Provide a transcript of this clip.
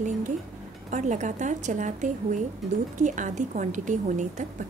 लेंगे और लगातार चलाते हुए दूध की आधी क्वांटिटी होने तक।